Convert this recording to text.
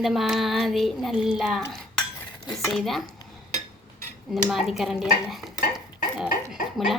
இந்த மாதிரி நல்லா செய்தால் இந்த மாதிரி கரண்டியால்.